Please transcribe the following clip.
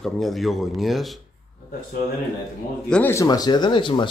Καμιά δυο γωνίες. Εντάξει, τώρα δεν είναι έτοιμο. Δεν έχει σημασία, δεν έχει σημασία.